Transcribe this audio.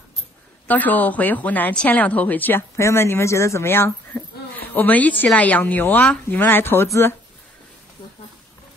到时候回湖南牵两头回去，朋友们，你们觉得怎么样？我们一起来养牛啊！你们来投资。